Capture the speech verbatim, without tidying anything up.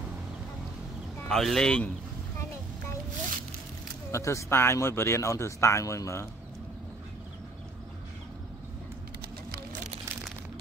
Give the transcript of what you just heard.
ឲ្យលេងមកធ្វើ style មួយបរៀនអូនធ្វើ style មួយមើល។